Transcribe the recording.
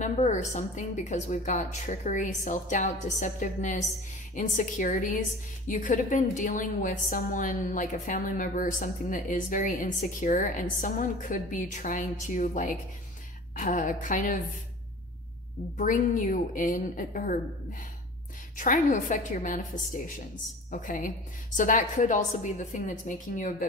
Member or something, because we've got trickery, self-doubt, deceptiveness, insecurities. You could have been dealing with someone like a family member or something that is very insecure, and someone could be trying to like kind of bring you in or trying to affect your manifestations, okay? So that could also be the thing that's making you a bit